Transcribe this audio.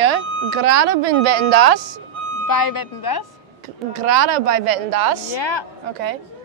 Gerade bei Wetten, dass. Bei Wetten, dass. Gerade bei Wetten, dass. Ja. Okay.